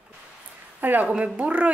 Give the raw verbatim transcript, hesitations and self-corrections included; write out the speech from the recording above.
Allora, come burro.